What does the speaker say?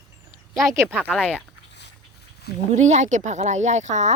ยายเก็บผักอะไรอ่ะ ดูดิยายเก็บผักอะไรยายครับ